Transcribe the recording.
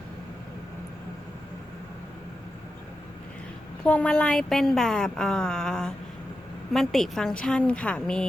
พวงมาลัยเป็นแบบ multifunction ค่ะ มี